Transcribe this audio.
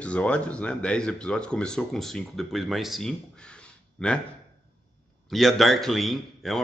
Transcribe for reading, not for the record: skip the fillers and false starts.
Episódios, né? 10 episódios, começou com 5, depois mais 5, né? E a Darkling é uma